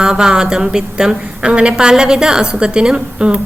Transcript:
വാതം, പിത്തം അങ്ങനെ പലവിധ അസുഖത്തിനും.